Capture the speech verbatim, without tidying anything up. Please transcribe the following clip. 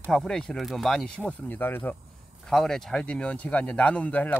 후레쉬를 좀 많이 심었습니다. 그래서 가을에 잘 되면 제가 이제 나눔도 하려고.